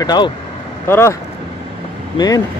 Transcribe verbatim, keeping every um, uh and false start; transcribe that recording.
केटा हो, तर मेन।